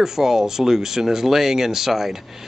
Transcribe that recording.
Falls loose and is laying inside.